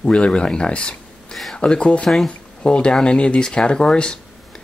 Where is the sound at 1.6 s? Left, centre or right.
Left.